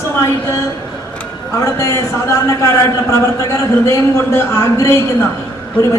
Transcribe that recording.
മായിട്ട് അവിടുത്തെ സാധാരണക്കാരായിട്ടുള്ള പ്രവർത്തകർ ഹൃദയം കൊണ്ട് ആഗ്രഹിക്കുന്ന ഒരു.